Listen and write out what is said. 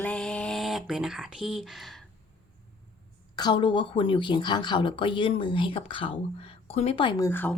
รก ๆ เลยนะคะ ที่ เขารู้ว่าคุณอยู่เคียงข้างเขาแล้วก็ยื่นมือให้กับเขา คุณไม่ปล่อยมือเขา